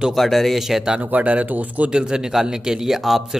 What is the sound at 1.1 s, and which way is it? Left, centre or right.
Speech, right.